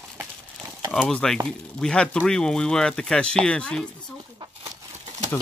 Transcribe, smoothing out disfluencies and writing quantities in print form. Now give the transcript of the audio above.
I was like, we had three when we were at the cashier, and she Why is this open? Doesn't.